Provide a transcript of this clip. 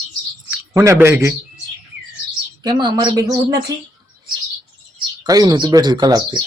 હું ને બેહી ગઈ? કેમ, અમારે બેહવું જ નથી? કયું નહીં, તું બેઠી કલાકથી.